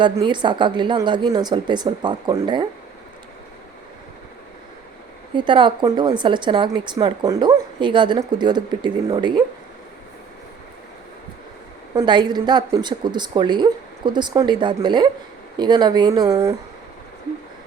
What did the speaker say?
ಅದು ನೀರು ಸಾಕಾಗಲಿಲ್ಲ, ಹಂಗಾಗಿ ಇನ್ನೊಂದು ಸ್ವಲ್ಪ ಸ್ವಲ್ಪ ಹಾಕ್ಕೊಂಡೆ. ಈ ಥರ ಹಾಕ್ಕೊಂಡು ಒಂದು ಸಲ ಚೆನ್ನಾಗಿ ಮಿಕ್ಸ್ ಮಾಡಿಕೊಂಡು ಈಗ ಅದನ್ನು ಕುದಿಯೋದಕ್ಕೆ ಬಿಟ್ಟಿದ್ದೀನಿ ನೋಡಿ. ಒಂದು 5ರಿಂದ 10 ನಿಮಿಷ ಕುದಿಸ್ಕೊಳ್ಳಿ. ಕುದಿಸ್ಕೊಂಡಿದ್ದಾದಮೇಲೆ ಈಗ ನಾವೇನು